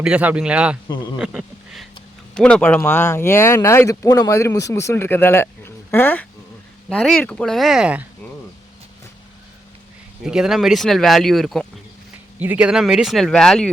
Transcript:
அப்படி தான் சாப்பிடுவீங்களா? பூனை பழமா? ஏன்னா இது பூனை மாதிரி முசு முசுன்னு இருக்கிறதால. ஆ? நிறைய இருக்கு போலவே. இதுக்கு எதனா மெடிசினல் வேல்யூ இருக்கும். இதுக்கு எதனா மெடிசினல் வேல்யூ.